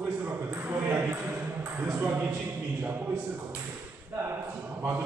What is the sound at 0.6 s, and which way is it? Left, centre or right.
A man's voice, right.